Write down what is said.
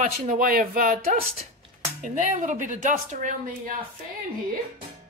Much in the way of dust in there, a little bit of dust around the fan here.